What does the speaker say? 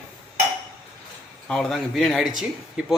அவ்வளோதாங்க, பிரியாணி ஆகிடுச்சு. இப்போ.